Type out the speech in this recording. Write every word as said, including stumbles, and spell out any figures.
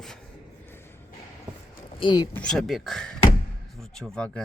I przebieg, zwróćcie uwagę.